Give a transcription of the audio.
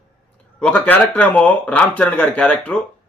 ఒక క్యారెక్టర్ ఏమో రామ్ చరణ్ గారి క్యారెక్టరు.